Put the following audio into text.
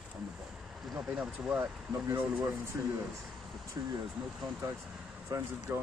On the bottom. You've not been able to work? Not been able to work for 2 years. For 2 years, no contacts. Friends have gone.